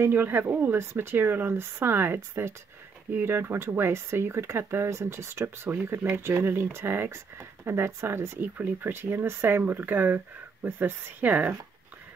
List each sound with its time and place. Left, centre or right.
0.0 s speech: right